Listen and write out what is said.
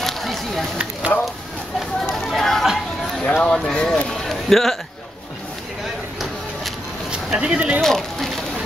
Down on the head. Así que se le digo.